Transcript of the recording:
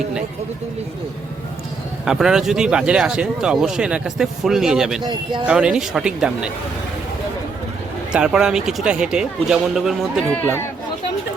নেয়। আপনারা যদি বাজারে আসেন তো অবশ্যই এনার কাছ থেকে ফুল নিয়ে যাবেন, কারণ ইনি সঠিক দাম নেয়। তারপর আমি কিছুটা হেঁটে পূজা মণ্ডপের মধ্যে ঢুকলাম।